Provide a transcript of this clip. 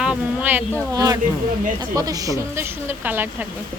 মামা এত হট, কত সুন্দর সুন্দর কালার থাকবে।